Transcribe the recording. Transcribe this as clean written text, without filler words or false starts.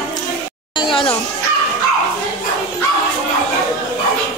Ano?